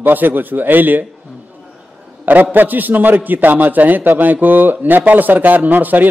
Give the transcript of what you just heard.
बसेको छु अहिले। र 25 नम्बर कितामा चाहिँ तपाईको नेपाल सरकार नर्सरी।